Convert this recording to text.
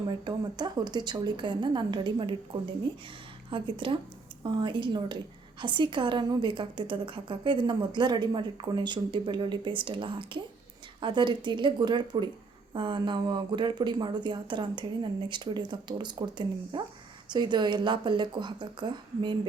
Tomato ಮತ್ತು ಹುರಿದ ಚೌಳಿಕಾಯನ್ನು ನಾನು ರೆಡಿ ಮಾಡಿ ಇಟ್ಕೊಂಡೀನಿ. ಹಾಗಿದ್ರೆ ಇಲ್ಲಿ ನೋಡಿರಿ, ಹಸಿ ಖಾರನೂ ಬೇಕಾಗ್ತೈತೆ ಅದಕ್ಕೆ ಹಾಕಕ್ಕೆ. ಇದನ್ನು ಮೊದಲೇ ರೆಡಿ ಮಾಡಿ ಇಟ್ಕೊಂಡೀನಿ, ಶುಂಠಿ ಬೆಳ್ಳುಳ್ಳಿ ಪೇಸ್ಟ್ ಎಲ್ಲ ಹಾಕಿ. ಅದೇ ರೀತಿ ಇಲ್ಲೇ ಗುರೆಳ್ಳು ಪುಡಿ, ನಾವು ಗುರೆಳ್ಳು ಪುಡಿ ಮಾಡೋದು ಯಾವ ಥರ ಅಂಥೇಳಿ ನಾನು ನೆಕ್ಸ್ಟ್ ವೀಡಿಯೋದಾಗ ತೋರಿಸ್ಕೊಡ್ತೇನೆ ನಿಮ್ಗೆ. ಸೊ ಇದು ಎಲ್ಲ ಪಲ್ಯಕ್ಕೂ ಹಾಕಕ್ಕೆ ಮೇನ್.